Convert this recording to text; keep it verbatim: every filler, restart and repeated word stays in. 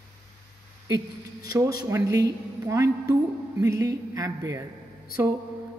It shows only zero point two milliampere. So